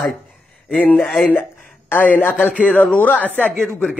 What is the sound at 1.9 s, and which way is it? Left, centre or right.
A man's voice, left.